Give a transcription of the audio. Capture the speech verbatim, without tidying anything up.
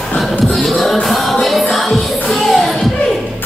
Who you gonna call when it's obvious here?